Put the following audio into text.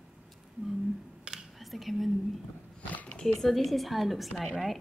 And pass the camera to me. Okay, so this is how it looks like, right?